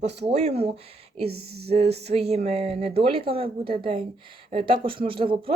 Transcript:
По-своєму, із своїми недоліками буде день. Також, можливо,